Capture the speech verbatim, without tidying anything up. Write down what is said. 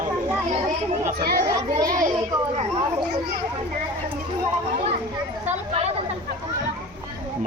ಸ್ವಲ್ಪ.